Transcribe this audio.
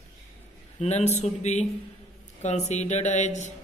None should be considered as.